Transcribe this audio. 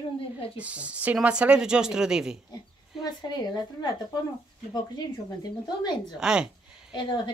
Sì, nu mazzaleddu già strudivi. Nu mazzarellu, l'altro lato, poi no, un pochino ci mettiamo in mezzo. E dopo.